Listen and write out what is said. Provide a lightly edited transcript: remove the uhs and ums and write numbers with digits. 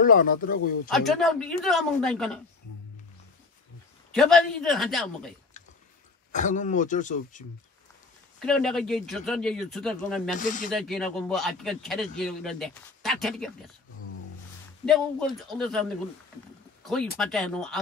별로 안 하더라고요. 아, 저는 인들 안 먹는다니까는. 제발 인들 한테 안 먹어요. 그건 뭐 어쩔 수 없지. 그래 내가 이제 조선 이제 수다 동안 면접기다 지나고 뭐 아직은 차려 지내고 이런데 다 차리게 그랬어. 내가 어느 사람들 거의 바짝 해놓은.